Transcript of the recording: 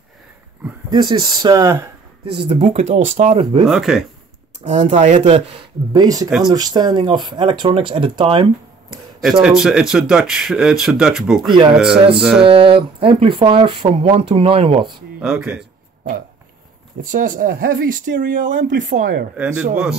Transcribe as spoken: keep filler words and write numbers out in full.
This is uh, this is the book it all started with. Okay. And I had a basic It's- understanding of electronics at the time. So- It's it's a, it's a Dutch it's a Dutch book. Yeah, it says And, uh, uh, amplifier from one to nine watt. Okay. Uh, it says a heavy stereo amplifier. So And it was.